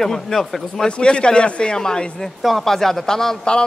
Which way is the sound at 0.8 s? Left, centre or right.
Centre.